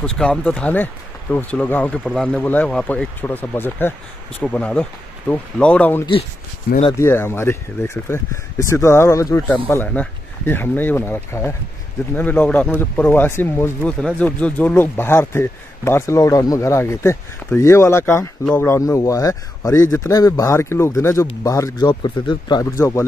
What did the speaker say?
कुछ काम तो था नहीं, तो चलो गांव के प्रधान ने बोला है वहाँ पर एक छोटा सा बजट है उसको बना दो। तो लॉकडाउन की मेहनत ये है हमारी, देख सकते हैं। इस सीताधार वाला जो टेम्पल है ना, ये हमने ही बना रखा है। जितने भी लॉकडाउन में जो प्रवासी मजदूर थे ना, जो लोग बाहर थे, बाहर से लॉकडाउन में घर आ गए थे, तो ये वाला काम लॉकडाउन में हुआ है। और ये जितने भी बाहर के लोग थे ना, जो बाहर जॉब करते थे, प्राइवेट जॉब वाले।